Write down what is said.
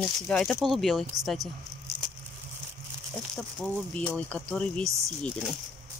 На себя. Это полубелый, кстати. Это полубелый, который весь съеденный.